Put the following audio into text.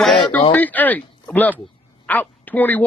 Hey, level. Out 21.